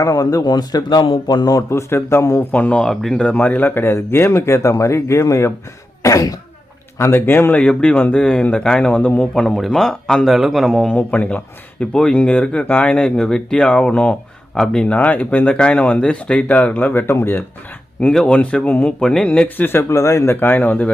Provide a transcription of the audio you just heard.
வந்து one step தான் move பண்ணணும், டூ ஸ்டெப் தான் மூவ் பண்ணணும் அப்படின்ற மாதிரிலாம் கிடையாது. கேமுக்கு ஏற்ற மாதிரி கேமு அந்த கேமில் எப்படி வந்து இந்த காயினை வந்து மூவ் பண்ண முடியுமோ அந்த அளவுக்கு நம்ம மூவ் பண்ணிக்கலாம். இப்போது இங்கே இருக்க காயினை இங்கே வெட்டியே ஆகணும் அப்படின்னா, இப்போ இந்த காயினை வந்து ஸ்ட்ரைட்டாக வெட்ட முடியாது. இங்கே one step move பண்ணி நெக்ஸ்ட் ஸ்டெப்பில் தான் இந்த காயினை வந்து.